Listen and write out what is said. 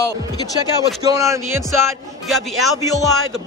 You can check out what's going on on the inside. You got the alveoli, the